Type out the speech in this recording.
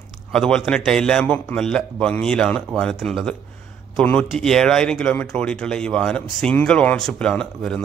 അതുപോലെ തന്നെ ടൈൽ ലാമ്പും നല്ല ഭംഗിയിലാണ് വാഹനത്തിനുള്ളത്. 97,000 കിലോമീറ്റർ ഓടിയിട്ടുള്ള ഈ വാഹനം സിംഗിൾ ഓണർഷിപ്പിലാണ് വരുന്നത്.